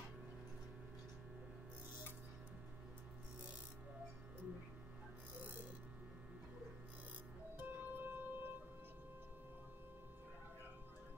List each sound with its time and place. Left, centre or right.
7.5 s music: right